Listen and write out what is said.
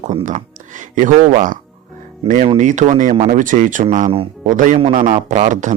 కుందాం. యెహోవా, నేను నీతోనే మనవి చేయుచున్నాను. ఉదయమున నా ప్రార్థన.